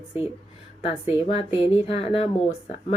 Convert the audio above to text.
tasseva tenidha. Namo